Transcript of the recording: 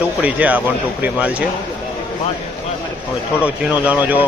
ટુકડી છે, આ પણ ટુકડી માલ છે. હવે થોડોક ઝીણો દાણો જોવા.